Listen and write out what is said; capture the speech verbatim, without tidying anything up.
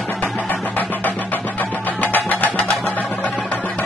(no speech)